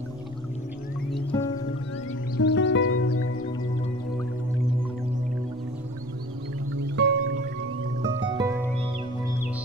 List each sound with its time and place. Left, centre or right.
1.3 s music: centre
2.3 s music: left
6.7 s music: right
8.3 s music: centre